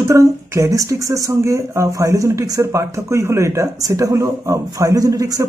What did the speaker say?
সুতরাং ক্ল্যাডিস্টিক্সের সঙ্গে ফাইলোজেনেটিক্সের পার্থক্যই হলো এটা, সেটা হলো ফাইলোজেনেটিক্সে